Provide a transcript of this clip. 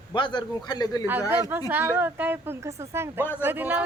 बाजार घेऊन खाल्ल्या गल्लीत. अगं बस अहो, काय पण कसं सांगताय. कधी बाजार घेऊन.